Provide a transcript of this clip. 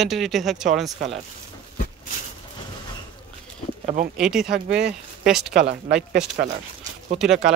এটি থাকছে orange colour এবং এটি থাকবে paste colour, light paste colour. প্রতিটা কালার।